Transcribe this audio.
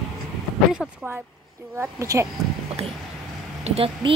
Please subscribe. Do not be checked. Okay. Do not be.